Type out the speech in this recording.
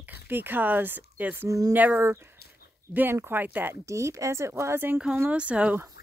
Because it's never been quite that deep as it was in Como. So